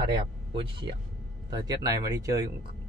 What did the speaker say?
Là đẹp cô chị ạ. Thời tiết này mà đi chơi cũng.